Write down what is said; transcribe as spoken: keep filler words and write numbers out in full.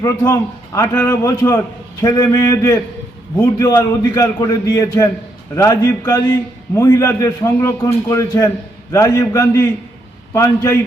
প্রথম আঠারো বছর ছেলে মেয়েদের ভোট দেওয়ার অধিকার করে দিয়েছেন। রাজীব গান্ধী মহিলাদের সংরক্ষণ করেছেন। রাজীব গান্ধী পঞ্চায়েত।